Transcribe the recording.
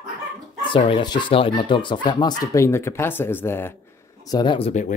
Sorry, that's just started my dogs off. That must have been the capacitors there. So that was a bit weird.